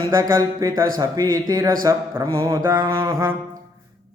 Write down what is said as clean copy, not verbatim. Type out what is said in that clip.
கல்பித சபீதிரச பிரமோதாஹ.